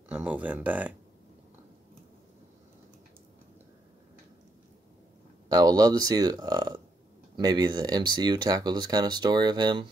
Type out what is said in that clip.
I'll move him back. I would love to see maybe the MCU tackle this kind of story of him.